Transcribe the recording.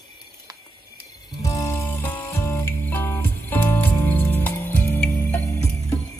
(no speech)